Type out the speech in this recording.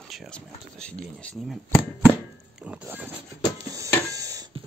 Сейчас мы вот это сиденье снимем. Вот так вот.